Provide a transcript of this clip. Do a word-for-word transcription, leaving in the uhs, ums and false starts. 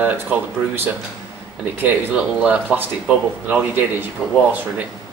Uh, it's called a bruiser, and it, came, it was a little uh, plastic bubble, and all you did is you put water in it.